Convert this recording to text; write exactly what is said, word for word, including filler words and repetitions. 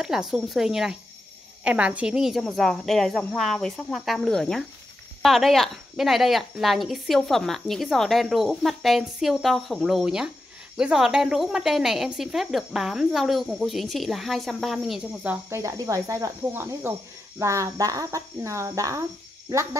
Rất là sum xuê như này. Em bán chín mươi nghìn cho một giò. Đây là dòng hoa với sắc hoa cam lửa nhá. Và ở đây ạ, bên này đây ạ, là những cái siêu phẩm ạ, những cái giò đen rô Úc mắt đen siêu to khổng lồ nhá. Cái giò đen rô Úc mắt đen này em xin phép được bán giao lưu cùng cô chú anh chị là hai trăm ba mươi nghìn cho một giò. Cây đã đi vào giai đoạn thu ngọn hết rồi và đã bắt, đã lác đác.